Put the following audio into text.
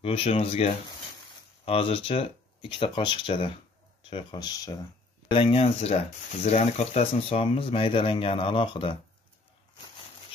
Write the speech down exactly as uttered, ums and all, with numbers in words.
Go'shtimizga hozircha ikkita qoshiqchada, choy qoshiqchada. Maydalangan zira. Zirani kattasini solamiz, maydalangani alohida.